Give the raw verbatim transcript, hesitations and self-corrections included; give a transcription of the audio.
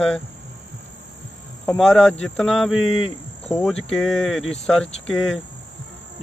है। हमारा जितना भी खोज के, रिसर्च के।